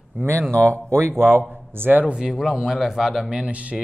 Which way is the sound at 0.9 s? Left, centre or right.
Right.